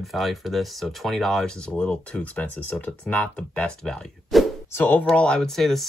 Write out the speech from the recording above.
Value for this, so $20 is a little too expensive, so it's not the best value. So overall, I would say the